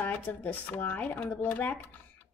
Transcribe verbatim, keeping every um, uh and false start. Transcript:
Sides of the slide on the blowback.